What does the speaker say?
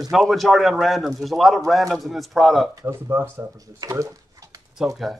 There's no majority on randoms. There's a lot of randoms in this product. How's the box topper? This good? It's okay.